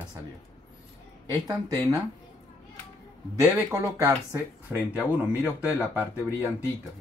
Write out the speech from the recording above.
Ya salió. Esta antena debe colocarse frente a uno. Mire usted la parte brillantita.